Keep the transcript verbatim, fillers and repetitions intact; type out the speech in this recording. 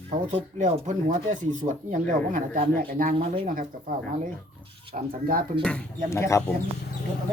เผาศพแล้วเพิ่นหัวแต่สีสวดอีหยังแล้วว่าหันอาจารย์เนี่ยก็ย่างมาเลยนะครับก็ฟ้าวมาเลย ตามสัญญาเพิ่นเตรียม นะครับผม เตรียมจดเอาเลย